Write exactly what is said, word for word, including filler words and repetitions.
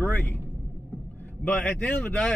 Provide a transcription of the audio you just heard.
Agree. But at the end of the day,